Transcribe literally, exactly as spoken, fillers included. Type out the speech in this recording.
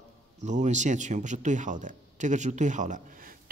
螺纹线全部是对好的，这个是对好了。